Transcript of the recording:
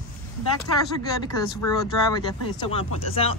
Back tires are good because it's rear wheel drive. I definitely still want to point this out.